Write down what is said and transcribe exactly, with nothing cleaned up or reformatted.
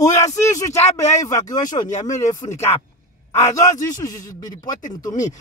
Uyo si issue chabe ya evacuation yamene ifunikapo. Are those issues you should be reporting to me?